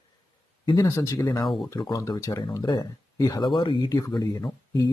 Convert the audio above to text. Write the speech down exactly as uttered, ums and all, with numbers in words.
ಇಂದಿನ ಸಂಚಿಕೆಯಲ್ಲಿ ನಾವು ತಿಳ್ಕೊಳ್ಳುವಂಥ ವಿಚಾರ ಏನು ಅಂದರೆ, ಈ ಹಲವಾರು ಇ ಟಿ ಎಫ್ಗಳು ಏನು, ಈ.